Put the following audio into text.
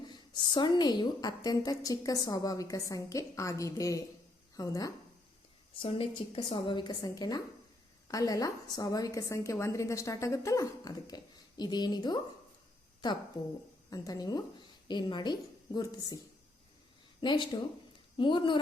ಸೊನ್ನೆಯು ಅತ್ಯಂತ ಚಿಕ್ಕ ಸ್ವಾಭಾವಿಕ ಸಂಖ್ಯೆ ಆಗಿದೆ. ಹೌದಾ? ಸೊನ್ನೆ ಚಿಕ್ಕ ಸ್ವಾಭಾವಿಕ ಸಂಖ್ಯೆನ? ಅಲ್ಲಲ್ಲ, ಸ್ವಾಭಾವಿಕ ಸಂಖ್ಯೆ 1ರಿಂದ ಸ್ಟಾರ್ಟ್ ಆಗುತ್ತಲ್ಲ, ಅದಕ್ಕೆ ಇದೇನಿದು ತಪ್ಪು ಅಂತ ನೀವು ಏನು ಮಾಡಿ ಗುರುತಿಸಿ. ನೆಕ್ಸ್ಟು 300.